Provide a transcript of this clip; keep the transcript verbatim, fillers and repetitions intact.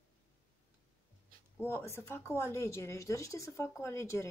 O, să facă o alegere, își dorește să facă o alegere.